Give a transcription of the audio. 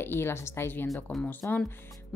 Y las estáis viendo cómo son.